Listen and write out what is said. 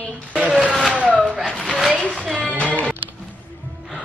Oh, restoration.